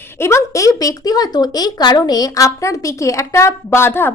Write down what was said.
এবং এই ব্যক্তি হয়তো এই কারণে আপনার দিকে একটা বাধা।